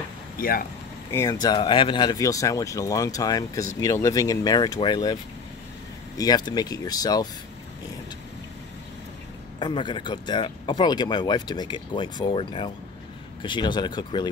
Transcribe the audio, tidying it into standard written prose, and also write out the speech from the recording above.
Yeah, and I haven't had a veal sandwich in a long time because, you know, living in Merritt where I live, you have to make it yourself, and I'm not going to cook that. I'll probably get my wife to make it going forward now because she knows how to cook really